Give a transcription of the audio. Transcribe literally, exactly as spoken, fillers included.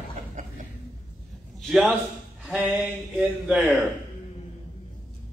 Just hang in there.